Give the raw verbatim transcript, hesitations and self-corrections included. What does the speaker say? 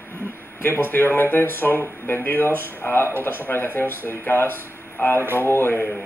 Que posteriormente son vendidos a otras organizaciones dedicadas al robo en